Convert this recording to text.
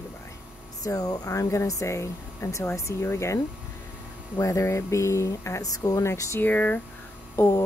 Goodbye. So I'm going to say until I see you again, whether it be at school next year or